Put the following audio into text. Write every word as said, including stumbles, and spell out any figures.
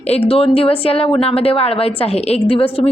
एक दोन दिवस याला उन्हामध्ये वाळवायचं आहे. एक दिवस तुम्ही.